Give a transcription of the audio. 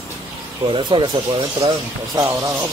Por eso que se puede entrar. O sea, ahora no.